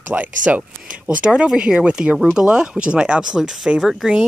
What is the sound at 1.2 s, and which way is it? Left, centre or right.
Speech, centre.